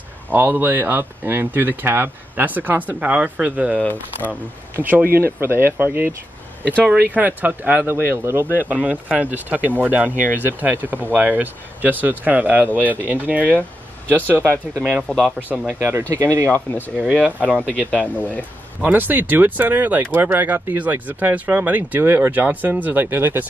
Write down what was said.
All the way up and through the cab. That's the constant power for the control unit for the AFR gauge. It's already kind of tucked out of the way a little bit, but I'm going to kind of just tuck it more down here, zip tie it to a couple wires, just so it's kind of out of the way of the engine area. Just so if I take the manifold off or something like that, or take anything off in this area, I don't have to get that in the way. Honestly, Do It Center, like wherever I got these like zip ties from, I think Do It or Johnson's, they're like the